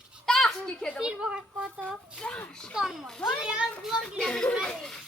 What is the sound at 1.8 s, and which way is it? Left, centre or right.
Speech, centre.